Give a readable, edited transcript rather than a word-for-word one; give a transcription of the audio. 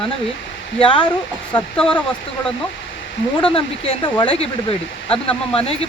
ಮನವಿ, ಯಾರು ಸತ್ತವರ ವಸ್ತುಗಳನ್ನು ಮೂಢನಂಬಿಕೆಯಿಂದ ಒಳಗೆ ಬಿಡಬೇಡಿ. ಅದು ನಮ್ಮ ಮನೆಗೆ.